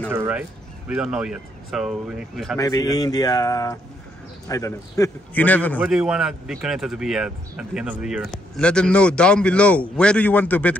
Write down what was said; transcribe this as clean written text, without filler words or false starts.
Right? We don't know yet. So we have maybe India. I don't know. You never know. Where do you want Bitcoineta to be at the end of the year? Let them know down below. Where do you want the